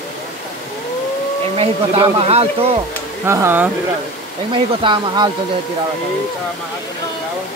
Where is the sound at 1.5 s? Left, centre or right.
Right.